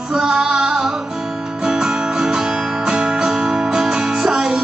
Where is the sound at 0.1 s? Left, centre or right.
Centre.